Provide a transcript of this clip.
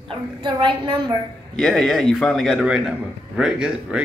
The right number. Yeah, you finally got the right number. Very good, very